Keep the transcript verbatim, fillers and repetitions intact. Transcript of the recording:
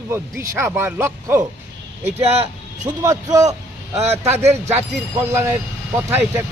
দিশা বা লক্ষ্য এটা শুধুমাত্র তাদের জাতির কল্যাণের কথা এটা।